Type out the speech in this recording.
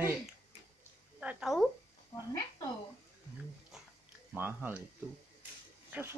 Nggak tahu. Cornetto. Mahal itu.